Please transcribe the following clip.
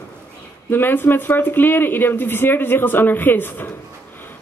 De mensen met zwarte kleren identificeerden zich als anarchist.